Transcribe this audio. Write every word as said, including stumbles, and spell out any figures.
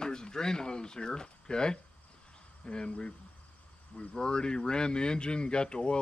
There's a drain hose here, okay? And we've we've already ran the engine, got the oil.